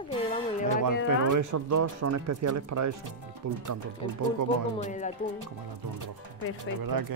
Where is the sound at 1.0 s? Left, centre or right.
Right.